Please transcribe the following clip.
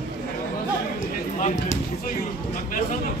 Bak ben sana diyorum.